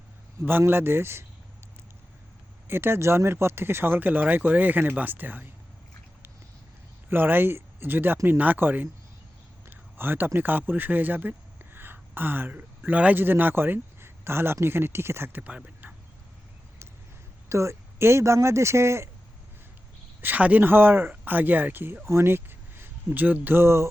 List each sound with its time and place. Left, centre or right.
0.6 s speech: right
2.6 s speech: right
7.1 s speech: right
17.5 s speech: right
20.2 s speech: right